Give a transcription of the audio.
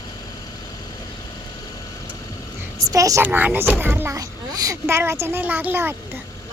Special माणूस आहे दार लावायला. दरवाजा नाही लागला वाटतं.